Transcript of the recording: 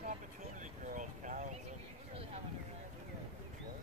Opportunity, girls. Carol Williams.